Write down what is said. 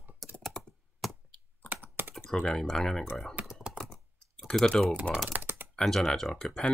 프로그램이 망하는 거예요. 그것도 뭐 안전하죠. 그